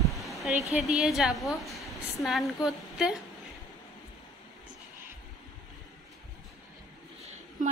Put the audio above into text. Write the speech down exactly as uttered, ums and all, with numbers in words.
রেখে দিয়ে যাব স্নান করতে।